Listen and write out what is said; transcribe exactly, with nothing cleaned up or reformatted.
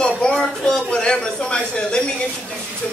A bar, club, whatever, and somebody said, let me introduce you to